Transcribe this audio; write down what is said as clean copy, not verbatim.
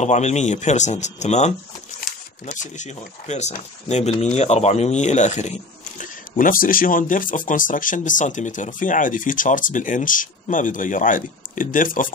4% percent، تمام. نفس الشيء هون percent، 2%، 400 إلى اخره. ونفس الشيء هون depth of construction بالسنتيمتر، في عادي في charts بال inch ما بيتغير عادي. ال depth of.